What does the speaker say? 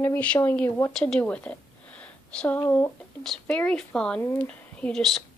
Going to be showing you what to do with it. So it's very fun. You just